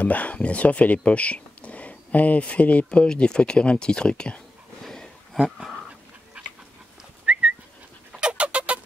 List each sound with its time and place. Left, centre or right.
0.0 s speech: left
4.8 s a sound: centre
5.4 s dog: centre
7.3 s whistling: centre
8.1 s dog: centre